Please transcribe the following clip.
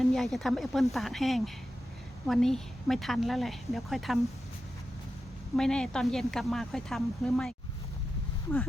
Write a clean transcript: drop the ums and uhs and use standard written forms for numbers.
ยายจะทำแอปเปิลตากแห้ง วันนี้ไม่ทันแล้วแหละ เดี๋ยวค่อยทำ ไม่แน่ตอนเย็นกลับมาค่อยทำหรือไม่ มา